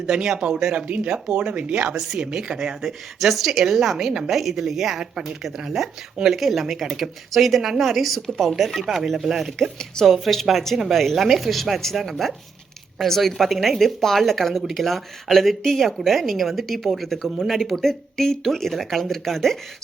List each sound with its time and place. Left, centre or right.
0.0 s speech: centre
0.9 s speech: right
3.2 s speech: centre
9.7 s speech: centre